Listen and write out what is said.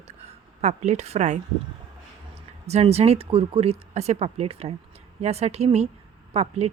पापलेट फ्राय, झणझणीत कुरकुरीत असे पापलेट फ्राय. यासाठी मी पापलेट.